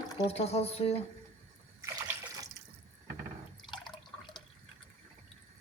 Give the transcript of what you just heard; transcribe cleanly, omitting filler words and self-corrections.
Portakal suyu.